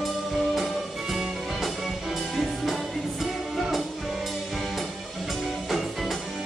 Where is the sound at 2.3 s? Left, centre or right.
Centre.